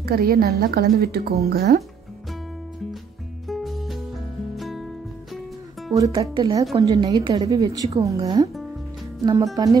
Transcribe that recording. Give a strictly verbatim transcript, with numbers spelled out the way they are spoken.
கறியை நல்லா கலந்து விட்டுக்கோங்க. ஒரு தட்டில் கொஞ்சம் நெய் தடவி வச்சுக்கோங்க. நம்ம பண்ணி.